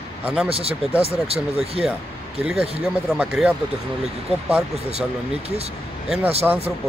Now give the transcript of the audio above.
Ανάμεσα σε πεντάστερα ξενοδοχεία και λίγα χιλιόμετρα μακριά από το τεχνολογικό πάρκο Θεσσαλονίκης, ένας άνθρωπος.